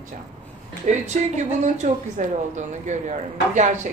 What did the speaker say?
Çünkü bunun çok güzel olduğunu görüyorum. Gerçekten.